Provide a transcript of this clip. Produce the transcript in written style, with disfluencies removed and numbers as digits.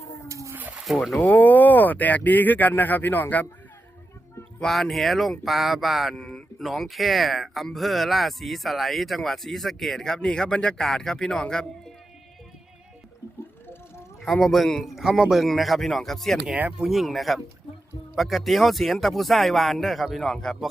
โอ้โหแตกดีคือกันนะครับ พี่น้องครับ วานแหลงปลาบ้านหนองแค่อำเภอราศีสไลยจังหวัดศรีสะเกษครับนี่ครับบรรยากาศครับพี่น้องครับ เฮามาเบิงนะครับ พี่น้องครับเสี้ยนแหผู้ยิ่งนะครับ ปกติเฮาเสียนแตะผู้ชายวานเด้อครับพี่น้องครับบ่